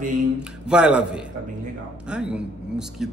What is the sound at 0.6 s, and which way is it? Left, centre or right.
A man's voice, centre.